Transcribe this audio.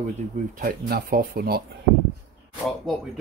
Whether we've taken enough off or not. Right, what we